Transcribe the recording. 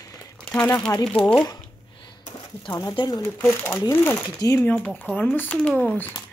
Bir tane Haribo. Bir tane de lollipop alayım da gideyim ya, bakar mısınız?